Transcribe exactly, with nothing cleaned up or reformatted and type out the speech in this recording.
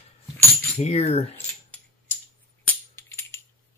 Here.